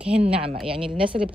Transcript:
هي الناعمة، يعني الناس اللي.